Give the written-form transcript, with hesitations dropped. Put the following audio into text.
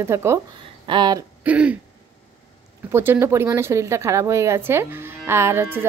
থাকো। আর প্রচণ্ড পরিমাণে শরীরটা খারাপ হয়ে গেছে। আর হচ্ছে।